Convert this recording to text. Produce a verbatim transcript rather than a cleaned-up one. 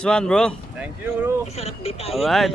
One, bro. Thank you, bro. Alright.